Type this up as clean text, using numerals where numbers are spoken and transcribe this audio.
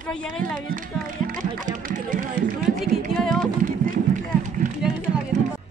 No llega y la viene todavía. Ay, ya, porque luego no es un chiquitillo de oso, quién sea, quién sea. Ya se la viene.